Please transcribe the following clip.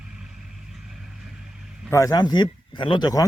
130 คันรถเจ้าของ